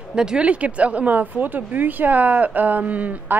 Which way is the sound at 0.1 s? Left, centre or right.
Centre.